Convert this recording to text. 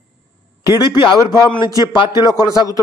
TDP ఆవిర్భావం నుంచి పార్టీలో కొనసాగుతున్న.